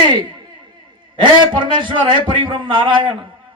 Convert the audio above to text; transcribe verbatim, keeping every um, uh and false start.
હે પરમેશ્વર, હે પરિબ્રહ્મ નારાયણ.